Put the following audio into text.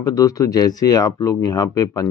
दोस्तों जैसे आप लोग यहाँ पे।